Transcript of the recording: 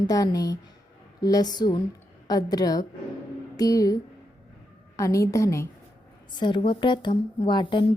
दाणे, लसूण, अद्रक, तीळ आणि धने. सर्वप्रथम वाटण.